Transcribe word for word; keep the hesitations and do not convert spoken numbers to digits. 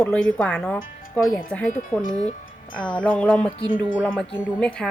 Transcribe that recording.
เลยดีกว่าเนาะก็อยากจะให้ทุกคนนี้เอ่อลองลองมากินดูลองมากินดูแม่ค้า